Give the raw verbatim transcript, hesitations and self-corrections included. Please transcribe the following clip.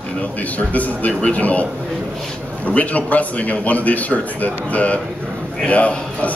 You know, these shirts. This is the original, original pressing of one of these shirts that, uh, yeah.